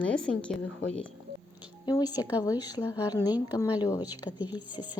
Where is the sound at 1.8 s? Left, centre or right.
Centre.